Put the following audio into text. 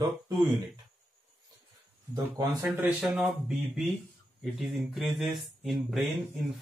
Of 2 unit. The concentration of BB, it is increases in brain in.